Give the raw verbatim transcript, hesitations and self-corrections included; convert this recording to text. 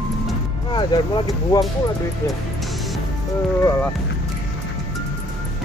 Ah, jangan malah dibuang pula duitnya. Eh, alah.